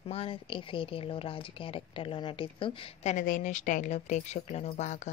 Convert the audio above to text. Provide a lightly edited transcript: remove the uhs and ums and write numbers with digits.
మానస్ ఈ సీరియల్లో రాజు క్యారెక్టర్లో నటిస్తూ తనదైన స్టైల్లో ప్రేక్షకులను బాగా.